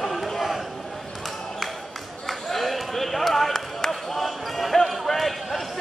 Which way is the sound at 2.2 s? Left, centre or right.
Centre.